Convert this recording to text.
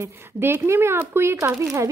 देखने में आपको ये काफ़ी हैवी।